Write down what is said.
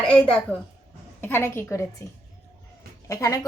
এই দেখো এখানে কি করেছি, এখানে।